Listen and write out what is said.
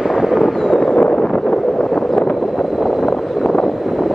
(no speech)